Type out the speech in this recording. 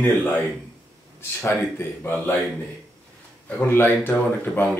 Line, সারিতে বা লাইনে। এখন লাইনটাও অনেকটা বাংলা।